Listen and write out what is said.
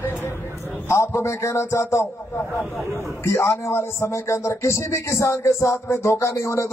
आपको मैं कहना चाहता हूं कि आने वाले समय के अंदर किसी भी किसान के साथ में धोखा नहीं होने।